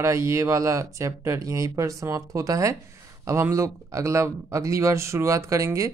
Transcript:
ये वाला चैप्टर यहीं पर समाप्त होता है। अब हम लोग अगली बार शुरुआत करेंगे।